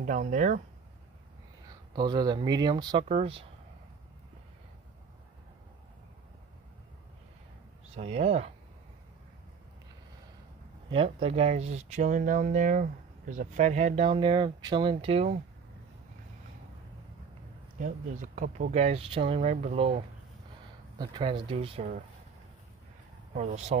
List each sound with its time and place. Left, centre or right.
0.0 s speech: right
1.7 s speech: centre
7.9 s speech: right
10.9 s speech: right
17.7 s speech: right
21.0 s speech: centre
23.3 s speech: right